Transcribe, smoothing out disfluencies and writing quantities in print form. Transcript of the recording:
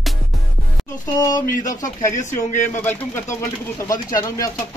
दोस्तों, उम्मीद आप सब खैरियत से होंगे। मैं welcome करता हूँ वर्ल्ड कबूतरबाजी चैनल में आप सबका।